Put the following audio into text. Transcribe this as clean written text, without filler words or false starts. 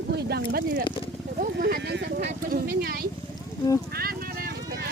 อุ้ย ดังบัดนี้แหละ โอ้ มาหาดังสัมภาษณ์เพิ่นบ่แม่นง่าย.